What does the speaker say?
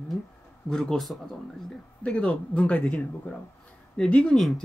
ね。グルコースとかと同じで。だけど分解できない、僕らは。で、リグニンって